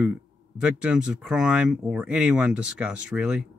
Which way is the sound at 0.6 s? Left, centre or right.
Centre.